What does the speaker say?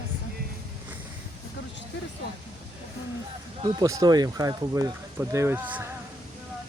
Я кажу, 4 сотки. Ну, постоїмо, хай подивиться.